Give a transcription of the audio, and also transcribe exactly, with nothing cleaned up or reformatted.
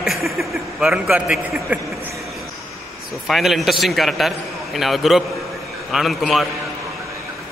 Varun Karthik. So final interesting character in our group, Anand Kumar.